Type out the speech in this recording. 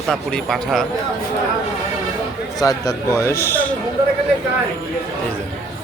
তাপুরি পাঠা, 4 দাঁত বয়স। এই যে।